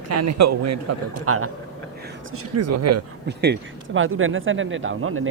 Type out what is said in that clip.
ခန်းထဲကိုဝင်ထွက်ပဲကွာတာဆိုရှင်လို့ဆိုဟဲ့လေကျမသူ့တဲ့22နှစ်တောင်နော်နည်းနည်း။